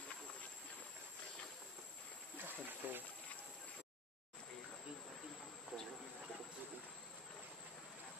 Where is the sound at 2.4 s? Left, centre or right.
Right.